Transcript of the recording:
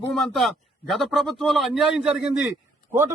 భూమి అంతా గత ప్రభుత్వంలో అన్యాయం జరిగింది. కూటమి.